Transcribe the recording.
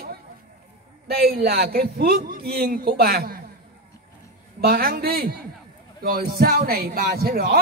Đây là cái phước duyên của bà, bà ăn đi rồi sau này bà sẽ rõ.